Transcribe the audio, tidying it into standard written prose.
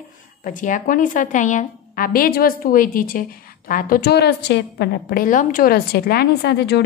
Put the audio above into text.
પછી આ કોની સાથે? અહીંયા આ બે જ વસ્તુ વધી છે, તો આ તો ચોરસ છે, પણ આપણે લંબચોરસ છે એટલે આની સાથે જોડી.